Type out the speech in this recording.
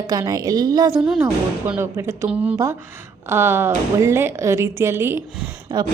ಎಲ್ಲದನ್ನು ನಾವು ಓದ್ಕೊಂಡು ಹೋಗ್ಬಿಟ್ರೆ ತುಂಬ ಒಳ್ಳೆ ರೀತಿಯಲ್ಲಿ.